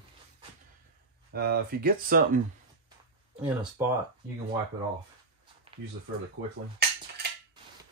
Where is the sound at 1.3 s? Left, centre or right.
Right.